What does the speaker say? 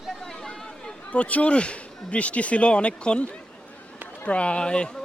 প্রচুর বৃষ্টি ছিল অনেকক্ষণ, প্রায়।